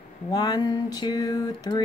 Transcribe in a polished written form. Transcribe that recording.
1, 2, 3.